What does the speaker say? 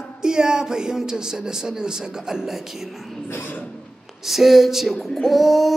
Iya fahimtarsa da saninsa ga Allah kenan. Sai ya ce ku.